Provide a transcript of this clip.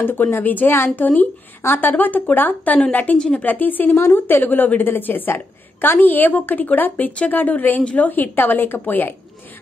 అందుకున్న విజయ్ ఆంటోనీ ఆ తర్వాత కూడా తను నటించిన ప్రతి సినిమాను తెలుగులో విడుదల చేశాడు. కానీ ఏ ఒక్కటి కూడా బిచ్చగాడు రేంజ్ లో హిట్ అవ్వలేకపోయాయి.